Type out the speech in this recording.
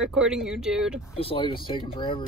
Recording you, dude. This light is taking forever.